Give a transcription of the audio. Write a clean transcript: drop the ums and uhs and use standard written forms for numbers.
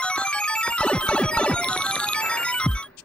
(no speech)